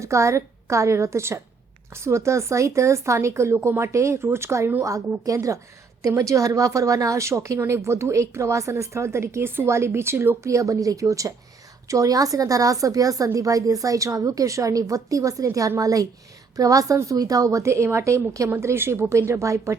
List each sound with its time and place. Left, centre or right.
0.0 s a woman's voice: right
4.2 s speech: right
4.8 s a woman's voice: right
6.0 s a woman's voice: right
10.5 s a woman's voice: right
18.6 s a woman's voice: right